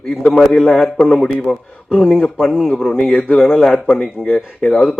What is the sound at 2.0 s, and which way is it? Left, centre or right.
Speech, centre.